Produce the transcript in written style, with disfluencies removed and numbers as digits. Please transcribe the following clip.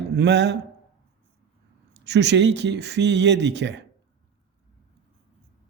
Ma şu şeyi ki fi yedike.